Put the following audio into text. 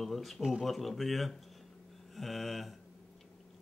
Small bottle of beer.